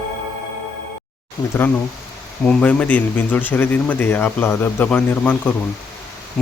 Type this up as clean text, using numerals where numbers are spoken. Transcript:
मित्रांनो, मुंबईमधील बिनजोड शर्यतींमध्ये आपला दबदबा निर्माण करून.